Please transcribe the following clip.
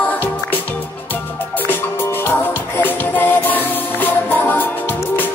그대가 아름다워.